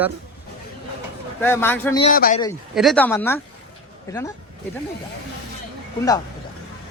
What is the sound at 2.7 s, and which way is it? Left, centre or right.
A man's voice, centre.